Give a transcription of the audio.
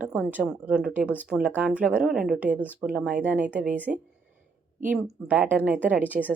కొంచెం 2 టేబుల్ స్పూన్ల cornflour, 2 table స్పూన్ల మైదాని అయితే వేసి ఈ బ్యాటర్ని అయితే రెడీ చేసేసుకోవాలి.